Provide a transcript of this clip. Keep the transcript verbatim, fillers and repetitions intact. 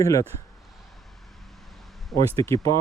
Вигляд. Ось такі.